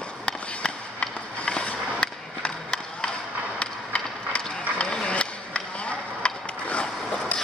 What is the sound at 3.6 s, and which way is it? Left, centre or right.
Mechanisms, left.